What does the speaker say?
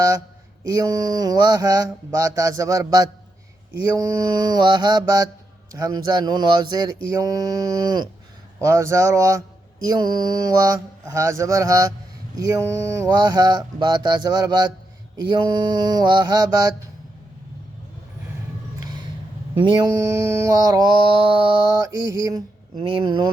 Ewing ওয়াহা, বা তা জবর বাত, ইউং ওয়াহাবাত। হামজা নুন ওয়াও জের ইউং, ওয়া জার ওয়া, ইউং ওয়া, হা জবর হা, ইউং ওয়াহা, বা তা জবর বাত, ইউং ওয়াহাবাত। মিন ওয়ারাইহিম, মিম নুন।